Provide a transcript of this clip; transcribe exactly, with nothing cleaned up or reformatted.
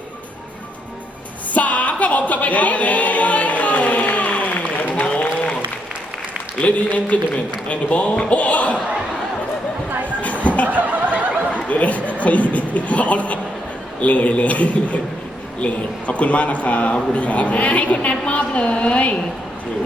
สามครับผมจบไปครับ เย้ โอ้ Lady and gentlemen and the boy โอ้ เดี๋ยวๆเขาอยู่นี่ เอาละเลยเลยเลยเลย ขอบคุณมากนะครับขอบคุณครับ อ่ะให้คุณนัทมอบเลย